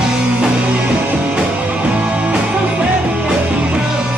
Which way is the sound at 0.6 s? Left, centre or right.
Right.